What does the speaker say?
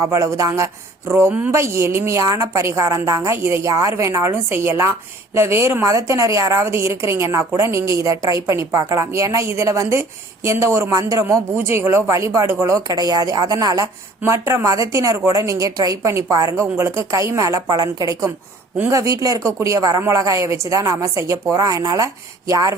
அவ்வளவுதாங்க. ரொம்ப எளிமையான பரிகாரம் தாங்க. இதை யார் வேணாலும் செய்யலாம். இல்லை வேறு மதத்தினர் யாராவது இருக்கிறீங்கன்னா கூட நீங்கள் இதை ட்ரை பண்ணி பார்க்கலாம். ஏன்னா இதில் வந்து எந்த ஒரு மந்திரமோ பூஜைகளோ வழிபாடுகளோ கிடையாது. அதனால் மற்ற மதத்தினர் கூட நீங்கள் ட்ரை பண்ணி பாருங்கள், உங்களுக்கு கை மேலே பலன் கிடைக்கும். உங்கள் வீட்டில் இருக்கக்கூடிய வரமிளகாயை வச்சு தான் நாம் செய்ய போகிறோம். அதனால் யார்